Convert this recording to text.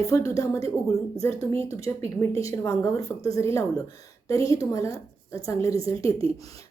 जायफळ दुधामध्ये उगळून जर तुम्ही तुमच्या पिगमेंटेशन वांगावर फक्त जरी लावलं तरीही तुम्हाला चांगले रिझल्ट येतील.